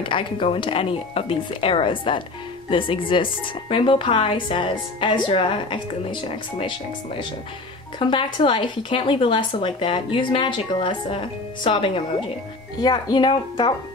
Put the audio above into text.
I could go into any of these eras that this exists. Rainbow Pie says, Ezra, exclamation, exclamation, exclamation. Come back to life. You can't leave Alessa like that. Use magic, Alessa. Sobbing emoji. Yeah, you know, that.